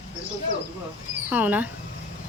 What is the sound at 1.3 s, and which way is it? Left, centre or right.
Speech, centre.